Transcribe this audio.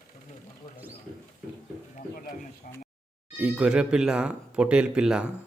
ఈ గొర్రె పిల్ల పొటేల్ పిల్ల.